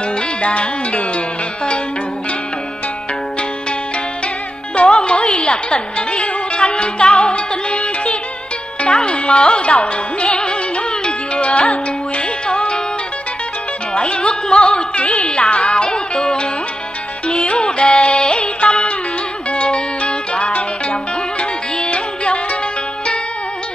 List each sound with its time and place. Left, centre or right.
0.4 s music: left
4.7 s music: left
13.9 s music: left